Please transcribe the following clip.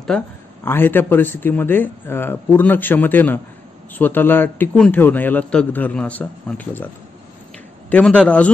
आता आहे त्या परिस्थितीमध्ये पूर्ण क्षमतेनं स्वतःला टिकून ठेवणं याला तग धरणं असं म्हटलं जातं. ते म्हणतात अजून.